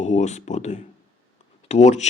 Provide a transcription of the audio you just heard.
Господи, Творче.